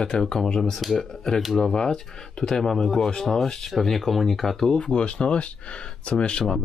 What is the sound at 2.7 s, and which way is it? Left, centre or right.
Speech, centre.